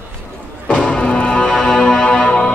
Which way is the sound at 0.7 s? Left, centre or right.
Left.